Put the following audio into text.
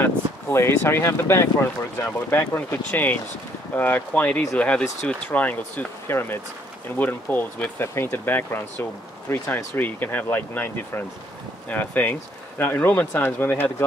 Place, how you have the background, for example. The background could change quite easily. I have these two triangles, two pyramids in wooden poles with a painted background. So 3 times 3, you can have like 9 different things. Now, in Roman times, when they had